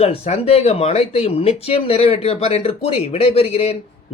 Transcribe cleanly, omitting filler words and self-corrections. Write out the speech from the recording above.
சந்தேகம் அனைத்தையும் நிச்சயம் நிறைவேற்றி வைப்பார் என்று கூறி விடைபெறுகிறேன்.